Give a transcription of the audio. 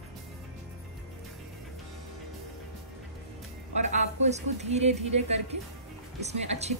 और आपको इसको धीरे धीरे करके इसमें अच्छी